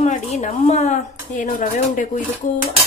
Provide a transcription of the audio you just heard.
ಮಾಡಿ ನಮ್ಮ ಏನು ರವೆ ಉಂಡೆಗೂ ಇದಕ್ಕೂ.